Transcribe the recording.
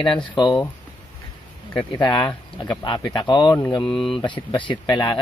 Maintenance ko, ket ita, agap-apitakon, ngem bassit-bassit pay laeng.